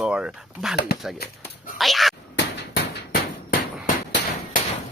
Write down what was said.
ভালোই লাগে।